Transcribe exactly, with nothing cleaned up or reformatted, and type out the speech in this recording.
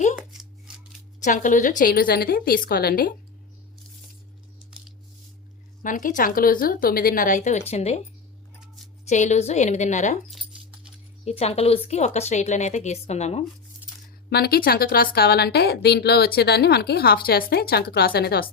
చంకలూజు చేయి లూజు అనేది తీసుకోవాలండి. మనకి చంకలూజు తొమ్మిదిన్నర అయితే వచ్చింది, చేయి లూజు ఎనిమిదిన్నర. ఈ చంక లూజ్కి ఒక స్ట్రైట్ లైన్ అయితే గీసుకుందాము. మనకి చంక క్రాస్ కావాలంటే దీంట్లో వచ్చేదాన్ని మనకి హాఫ్ చేస్తే చంక క్రాస్ అనేది వస్తుంది.